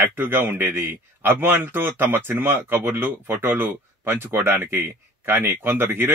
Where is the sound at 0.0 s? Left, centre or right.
Right.